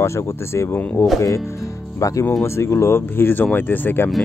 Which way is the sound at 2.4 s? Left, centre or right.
Left.